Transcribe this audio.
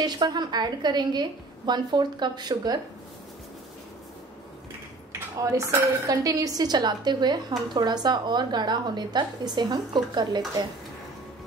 Stage पर हम add करेंगे 1/4 कप शुगर और इसे कंटिन्यूसली चलाते हुए हम थोड़ा सा और गाढ़ा होने तक इसे हम कुक कर लेते हैं।